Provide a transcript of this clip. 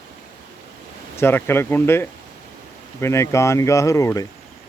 ചിറക്കലക്കുണ്ട് പിന്നെ കാൻഗാഹ് റോഡ്.